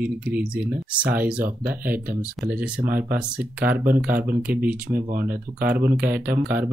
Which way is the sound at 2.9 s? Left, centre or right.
Right.